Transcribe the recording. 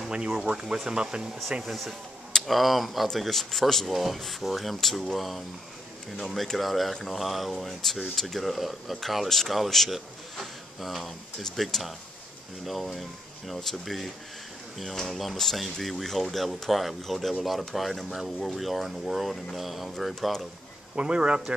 When you were working with him up in St. Vincent? I think it's, first of all, for him to, make it out of Akron, Ohio, and to get a college scholarship is big time, and, to be, an alum of St. V, we hold that with pride. We hold that with a lot of pride no matter where we are in the world, and I'm very proud of him. When we were out there,